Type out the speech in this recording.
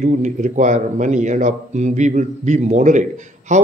Do require money, and we will be moderate.